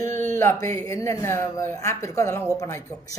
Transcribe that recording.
எல்லா என்னென்ன ஆப் இருக்கோ அதெல்லாம் ஓப்பன் ஆகிக்கும்.